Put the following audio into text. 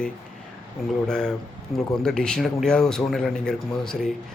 உங்களுக்கு வந்து டிசிஷன் எடுக்க முடியாத ஒரு சூழ்நிலை நீங்கள் இருக்கும்போதும் சரி.